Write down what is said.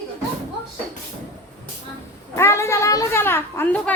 আলো জ্বালা, আলো জ্বালা, অন্ধকার।